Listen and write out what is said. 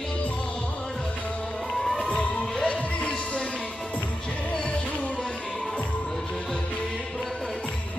పాడనా, ప్రభువే క్రీస్తని చూచే చూడని ప్రజలకే ప్రకటించ.